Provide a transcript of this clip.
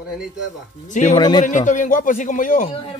Morenito, Eva. Sí, un morenito bien guapo, así como yo.